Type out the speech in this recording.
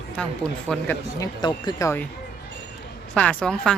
ทางปูนฝนก็ยังตกคือเก่าอยู่ ฟ้าสองฝั่ง